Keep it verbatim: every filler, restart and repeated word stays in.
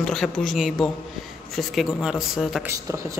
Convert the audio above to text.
Trochę później, bo wszystkiego naraz tak się trochę.